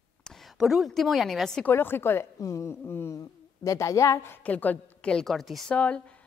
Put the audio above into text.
Por último, y a nivel psicológico, detallar que el cortisol